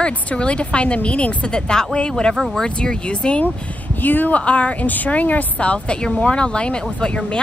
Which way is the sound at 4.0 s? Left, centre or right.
Left.